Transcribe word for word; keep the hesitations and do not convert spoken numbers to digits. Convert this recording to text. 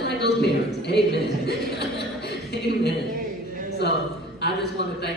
Like those parents. Amen. Amen. So I just want to thank.